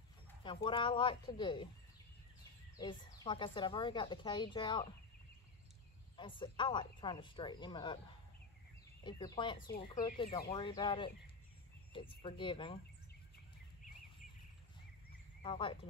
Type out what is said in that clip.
Now what I like to do is, like I said, I've already got the cage out. I like trying to straighten him up. If your plant's a little crooked, don't worry about it. It's forgiving. I like to